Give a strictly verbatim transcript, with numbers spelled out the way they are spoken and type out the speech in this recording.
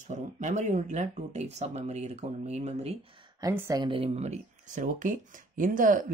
வரும். மெமரி யூனிட்டில் two types of memory இருக்குது. ஒன்று main memory and secondary memory. சரி, ஓகே. இந்த.